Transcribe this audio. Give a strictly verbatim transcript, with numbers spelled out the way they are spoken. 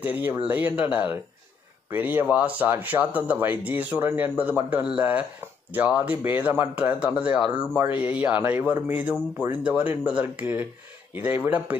தெரியவில்லை என்றனர். பெரியவா சாட்சாத் அந்த வைத்தீஸ்வரன் என்பது மட்டுமல்ல, ஜாதி பேதமற்ற தனது அருள்மழையை அனைவர் மீதும் பொழிந்தவர் என்பதற்கு இதைவிட.